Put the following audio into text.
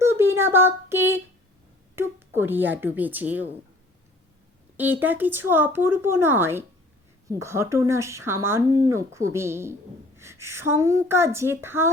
বিনা বাক্যে টুপ করিয়া ডুবে যেও। এটা কিছু অপূর্ব নয়, ঘটনা সামান্য খুবই। শঙ্কা যেথা।